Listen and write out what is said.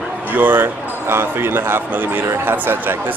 your 3.5 millimeter headset jack. This